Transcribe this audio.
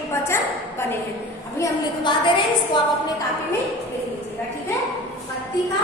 वचन बने हैं। अभी हम लिखवा दे रहे हैं, इसको आप अपने कॉपी में लिख लीजिएगा, ठीक है। बत्ती का।